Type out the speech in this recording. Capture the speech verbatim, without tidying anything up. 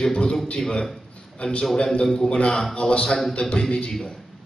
Productiva, ens haurem d'encomanar a la Santa Primitiva.